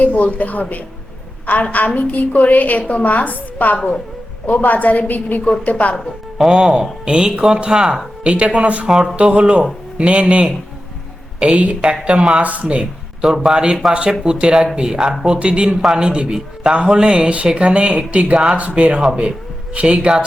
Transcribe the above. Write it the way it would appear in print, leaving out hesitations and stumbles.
বলতে হবে। আর আমি কি করে এত মাছ পাবো ও বাজারে বিক্রি করতে পারবো? ও, এই কথা, এইটা কোনো শর্ত হলো? নে নে, এই একটা মাছ নে, তোর বাড়ির পাশে পুঁতে রাখবি আর প্রতিদিন পানি দিবি, তাহলে সেখানে একটি গাছ বের হবে, সেই গাছ।